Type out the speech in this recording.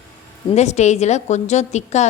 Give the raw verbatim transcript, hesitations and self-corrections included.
இந்த ஸ்டேஜில் கொஞ்சம் திக்காக.